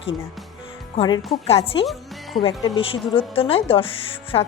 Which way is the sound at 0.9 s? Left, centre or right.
Centre.